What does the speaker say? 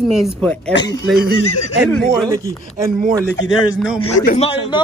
Man just put every flavor and more licky and more licky. There is no more. That's not enough.